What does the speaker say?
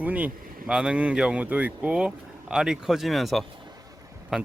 분이 많은 경우도 있고 알이 커지면서.